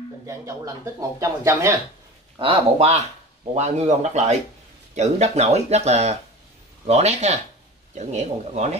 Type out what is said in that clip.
Tình trạng chậu lành tích 100% ha. Đó, bộ ba ngư ông đắc lợi, chữ đất nổi rất là rõ nét ha, chữ nghĩa còn rõ nét.